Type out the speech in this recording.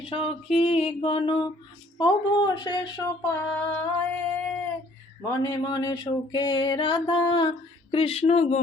সখী গণ অবশেষ পায়ে, মনে মনে সুখে রাধা কৃষ্ণ।